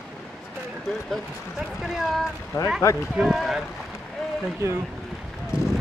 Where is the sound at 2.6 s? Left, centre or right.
Left.